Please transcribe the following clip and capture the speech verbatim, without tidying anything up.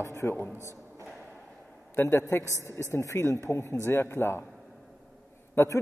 Für uns. Denn der Text ist in vielen Punkten sehr klar. Natürlich.